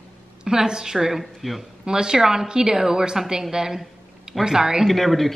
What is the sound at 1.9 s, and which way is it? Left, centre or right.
A woman's voice, centre.